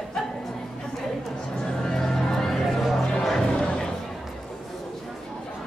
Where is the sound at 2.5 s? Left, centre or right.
Centre.